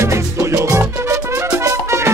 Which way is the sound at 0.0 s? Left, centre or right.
Right.